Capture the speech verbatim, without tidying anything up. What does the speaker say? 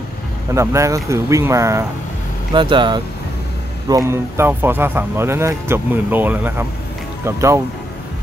อันดับแรกก็คือวิ่งมา น่าจะ รวมเจ้า Forza สามร้อยแล้วน่าเกือบหมื่นโลแล้วนะครับ กับเจ้า